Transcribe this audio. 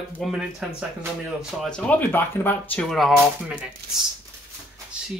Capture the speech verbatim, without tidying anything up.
One minute, ten seconds on the other side. So I'll be back in about two and a half minutes. See.